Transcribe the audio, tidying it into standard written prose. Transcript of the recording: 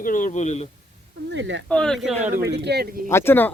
കുഴപ്പമില്ലല്ലോ. ഒന്നുമില്ല. മിടുക്കിയായിട്ട് ജീവിച്ചു. അച്ഛനോ?